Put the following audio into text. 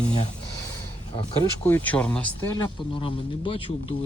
Кришкою чорна стеля, панорами не бачу, обдуви.